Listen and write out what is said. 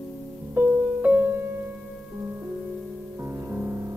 (no speech)